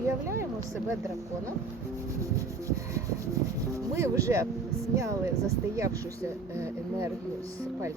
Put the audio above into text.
Уявляємо себе драконом. Ми вже зняли застоявшуся енергію з пальців.